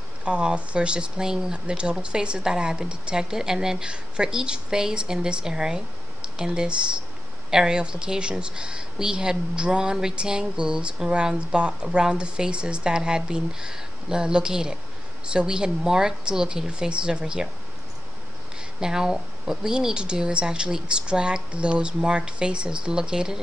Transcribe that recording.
of first displaying the total faces that have been detected, and then for each face in this array of locations, we had drawn rectangles around the faces that had been located. So we had marked the located faces over here. Now what we need to do is actually extract those marked faces, the located.